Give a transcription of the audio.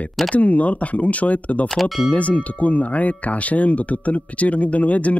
لكن النهارده هنقول شوية إضافات لازم تكون معاك عشان بتطلب كتير جدا، وهي دي اللي.